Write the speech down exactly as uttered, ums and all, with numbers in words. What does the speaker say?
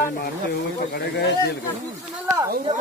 मारते हुए पकड़े गए, जेल गए।